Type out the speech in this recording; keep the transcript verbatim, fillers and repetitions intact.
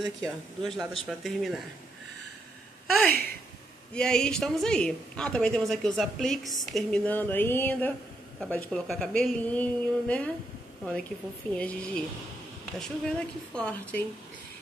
Aqui, ó, duas latas pra terminar. Ai, e aí, estamos aí. Ah, também temos aqui os apliques, terminando ainda. Acabei de colocar cabelinho, né? Olha que fofinha, Gigi. Tá chovendo aqui forte, hein?